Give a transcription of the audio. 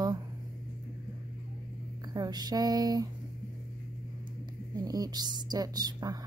Crochet in each stitch behind.